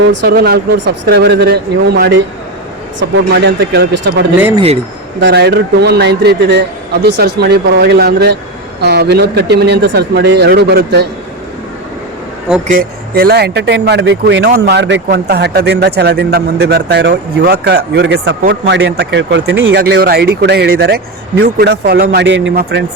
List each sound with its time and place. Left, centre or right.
0.1 s speech: right
4.4 s speech: centre
5.2 s speech: right
13.1 s speech: right